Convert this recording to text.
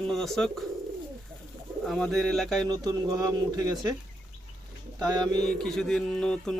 দর্শক, আমাদের এলাকায় নতুন গহাম উঠে গেছে, তাই আমি কিছুদিন নতুন।